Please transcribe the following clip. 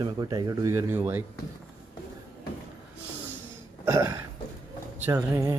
मैं कोई टाइगर टूइगर नहीं हूँ भाई। चल रहे हैं।